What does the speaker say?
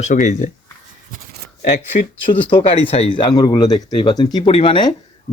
দর্শক, এই যে 1 ফিট শুধু থোকারি সাইজ আঙ্গুরগুলো দেখতেই পাচ্ছেন কি পরিমাণে।